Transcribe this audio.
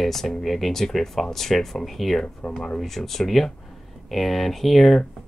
And we are going to create files straight from here, from our Visual Studio. And here